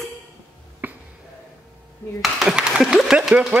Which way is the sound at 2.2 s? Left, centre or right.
Centre.